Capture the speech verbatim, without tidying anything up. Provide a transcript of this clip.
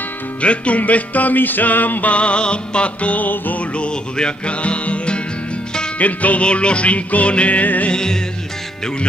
Retumbe esta mi samba pa' todos los de acá, que en todos los rincones de una